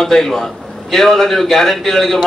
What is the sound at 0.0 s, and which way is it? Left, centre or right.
Speech, centre.